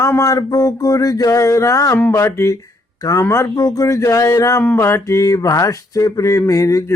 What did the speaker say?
আমার পুকুর জয়রামবাটি, কামার পুকুর জয়রামবাটি, ভাসছে প্রেমের।